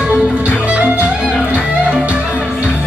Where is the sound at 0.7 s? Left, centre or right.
Right.